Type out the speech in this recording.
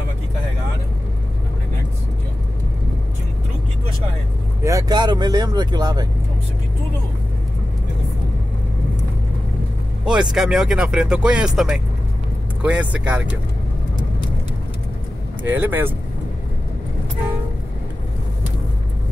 Aqui carregada, na Brenex, aqui, ó. Tinha um truque e duas carretas. É, cara, eu me lembro daquilo lá, velho. Então, isso aqui tudo pegou fogo. Pô, esse caminhão aqui na frente eu conheço também. Conheço esse cara aqui, ó. É ele mesmo.